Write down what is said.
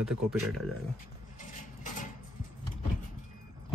तो कॉपीराइट आ जाएगा।